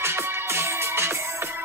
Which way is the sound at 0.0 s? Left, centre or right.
Right.